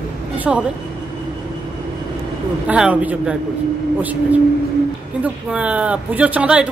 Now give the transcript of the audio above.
এসব হবে। হ্যাঁ, অভিযোগ দায়ের করেছি ওসির কাছে, কিন্তু পুজোর চাঁদা।